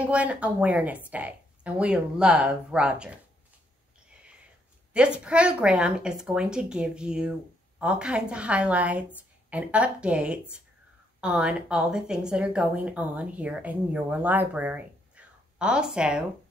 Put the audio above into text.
Penguin Awareness Day, and we love Roger. This program is going to give you all kinds of highlights and updates on all the things that are going on here in your library. Also,